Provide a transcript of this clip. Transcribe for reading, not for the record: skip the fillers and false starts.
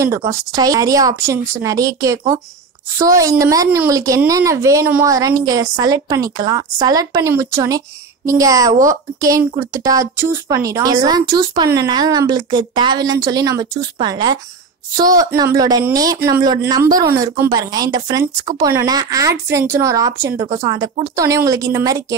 இருக்கும். ஸ்டைல் நிறைய ஆப்ஷன்ஸ் நிறைய கேட்கும். ஸோ இந்த மாதிரி உங்களுக்கு என்னென்ன வேணுமோ அதெல்லாம் நீங்கள் செலக்ட் பண்ணிக்கலாம். செலக்ட் பண்ணி முடிச்சோடனே நீங்கள் ஓகேன்னு கொடுத்துட்டா சூஸ் பண்ணிடும். எல்லாம் சூஸ் பண்ணனால நம்மளுக்கு தேவையில்லைன்னு சொல்லி நம்ம சூஸ் பண்ணல. ஸோ நம்மளோட நேம், நம்மளோட நம்பர் ஒன்று இருக்கும் பாருங்கள். இந்த ஃப்ரெண்ட்ஸ்க்கு போனோன்னே ஆட் ஃப்ரெண்ட்ஸ்னு ஒரு ஆப்ஷன் இருக்கும். ஸோ அதை கொடுத்தோன்னே உங்களுக்கு இந்த மாதிரி.